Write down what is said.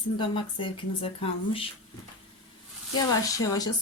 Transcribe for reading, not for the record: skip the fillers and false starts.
Sizin damak zevkinize kalmış. Yavaş yavaş.